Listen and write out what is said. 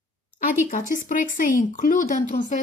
Adică acest proiect să includă într-un fel